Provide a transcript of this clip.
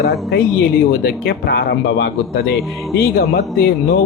ಕೈ ಎಳೆಯುವುದಕ್ಕೆ ಪ್ರಾರಂಭವಾಗುತ್ತದೆ. ಈಗ ಮತ್ತೆ ನೋವು.